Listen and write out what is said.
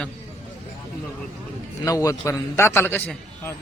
90 पर्यंत. दाताला कसे?